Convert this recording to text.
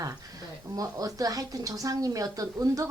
네. 뭐 어떤 하여튼 조상님의 어떤 은덕.